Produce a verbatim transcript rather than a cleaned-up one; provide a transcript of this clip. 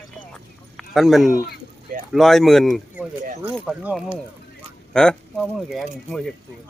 คันมันร้อยหมื่น บ่อยากสู้กันง้อมือ ฮะ ง้อมือแดงบ่อยากสู้